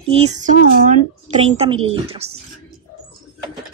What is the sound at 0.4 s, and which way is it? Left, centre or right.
Speech, right.